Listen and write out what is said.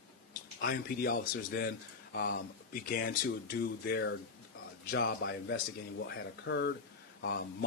IMPD officers then began to do their job by investigating what had occurred.